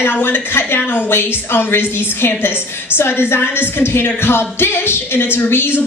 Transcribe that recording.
And I want to cut down on waste on RISD's campus. So I designed this container called Dish, and it's a reusable.